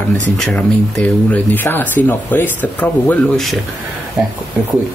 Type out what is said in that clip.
Sinceramente uno che dice: ah sì, no, questo è proprio quello che c'è. Ecco, per cui.